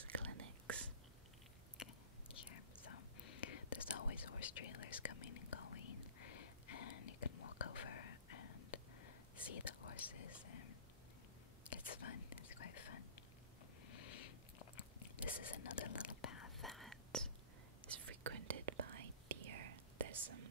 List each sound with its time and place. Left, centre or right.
0.0 s whispering: right
2.3 s whispering: left
13.8 s a sound: left
17.8 s whispering: right